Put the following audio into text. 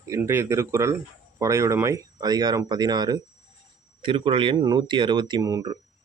இன்றைய திருக்குறள் பொறையுடைமை, அதிகாரம் 16, திருக்குறள் எண் 163.